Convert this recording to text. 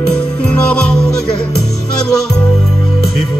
Of all the girls I've loved before.